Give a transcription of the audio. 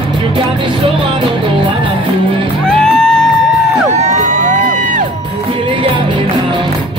You got me so I don't know what I'm doing. You really got me now.